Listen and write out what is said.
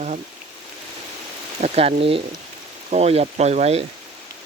ครับ อาการนี้ ก็อย่าปล่อยไว้